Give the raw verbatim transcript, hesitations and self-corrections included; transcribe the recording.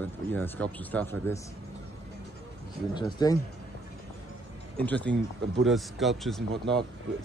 You know, sculpture stuff like this. This is interesting. Interesting Buddha sculptures and whatnot.